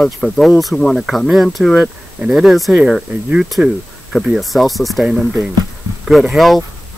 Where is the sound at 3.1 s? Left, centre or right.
Centre.